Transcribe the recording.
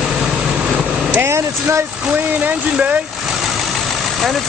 And it's a nice clean engine bay. And it's